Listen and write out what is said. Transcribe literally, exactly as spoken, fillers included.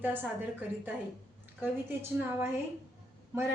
सादर करीत आहे. कवितेचे नाव आहे. मराठी.